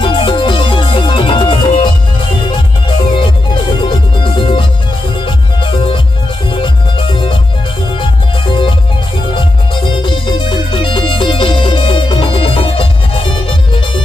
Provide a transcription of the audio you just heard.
(no speech)